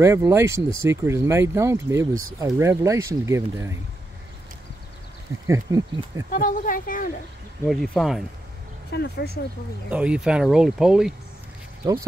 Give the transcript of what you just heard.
Revelation, the secret is made known to me. It was a revelation given to him. Papa, look what I found. What did you find? I found the first roly-poly here. Oh, you found a roly-poly? Those